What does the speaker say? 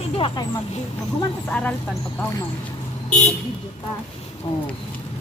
Diha kay maghuman ta sa Aralpan pagkahuman. Mag-video ta. Oh.